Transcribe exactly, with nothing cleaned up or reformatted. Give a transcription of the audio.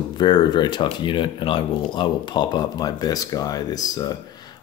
Very, very tough unit, and I will I will pop up my best guy, this uh,